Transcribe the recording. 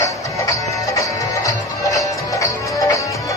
(no speech)